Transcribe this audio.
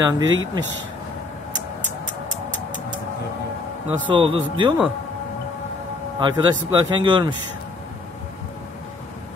Biri gitmiş. Nasıl oldu? Zıplıyor mu? Arkadaş zıplarken görmüş.